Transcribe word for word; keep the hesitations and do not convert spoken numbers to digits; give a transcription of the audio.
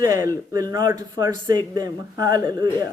Israel will not forsake them. Hallelujah.